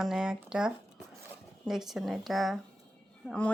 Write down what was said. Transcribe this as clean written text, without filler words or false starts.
একটা দেখছেন এটা।